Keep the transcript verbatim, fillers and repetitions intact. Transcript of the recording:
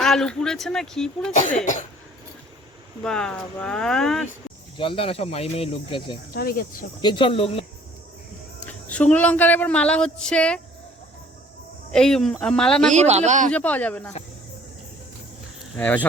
আলু পুড়েছে না কি পুড়েছে রে বাবা। জল দাও না, সব মারি মারি লোক গেছে। কে জল লোক না। শুকনো লঙ্কার এবার মালা হচ্ছে। এই মালা না করে দিলে খুঁজে পাওয়া যাবে না। হ্যাঁ।